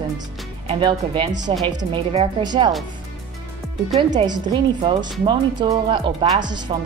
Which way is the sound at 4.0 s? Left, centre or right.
Right.